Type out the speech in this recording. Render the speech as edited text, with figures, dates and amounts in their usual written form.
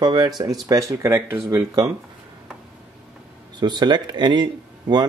Alphabets and special characters will come. So select any one.